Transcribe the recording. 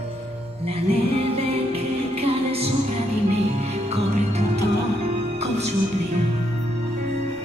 La neve che cade sopra di me copre tutto col suo oblio.